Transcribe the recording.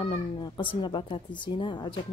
من قسم نباتات الزينة، أعجبني.